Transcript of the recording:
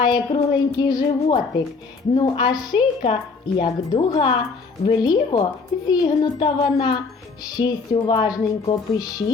Має кругленький животик, ну а шийка як дуга, вліво зігнута вона. Шість уважненько пишіть.